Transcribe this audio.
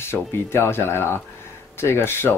手臂掉下来了啊，这个手。